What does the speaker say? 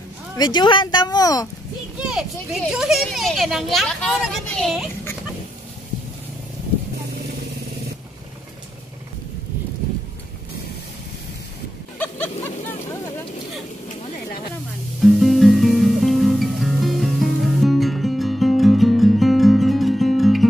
Videohan ta mo. Sige, videohin mi kay nang lakaw ra gid eh.